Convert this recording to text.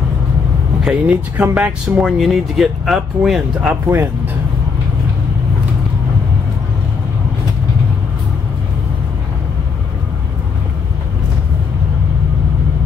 Okay, you need to come back some more and you need to get upwind, upwind.